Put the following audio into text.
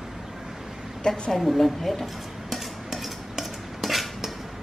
Cắt xay một lần hết.